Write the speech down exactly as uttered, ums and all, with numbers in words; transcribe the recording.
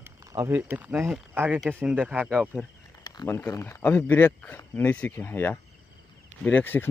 अभी इतना ही आगे के सीन दिखा के और फिर बंद करूँगा। अभी ब्रेक नहीं सीखे हैं यार, ब्रेक सीख।